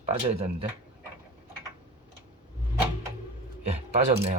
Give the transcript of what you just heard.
빠져야 되는데. 예, 빠졌네요.